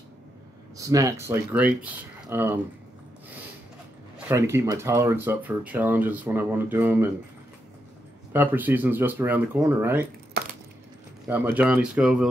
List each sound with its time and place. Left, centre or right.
0.7 s speech: centre
4.3 s speech: centre
8.3 s speech: centre
11.2 s speech: centre